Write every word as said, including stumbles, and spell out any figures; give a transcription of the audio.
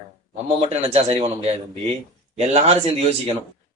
நம்ம மட்டும் நினைச்சா சரி பண்ண முடியாது தம்பி, எல்லாரும் சேர்ந்து யோசிக்கணும்.